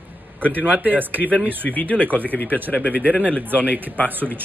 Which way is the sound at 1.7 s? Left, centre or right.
Left.